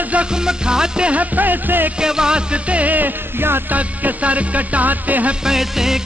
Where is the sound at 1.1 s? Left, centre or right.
Right.